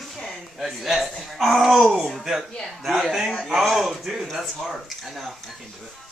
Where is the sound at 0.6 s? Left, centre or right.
Centre.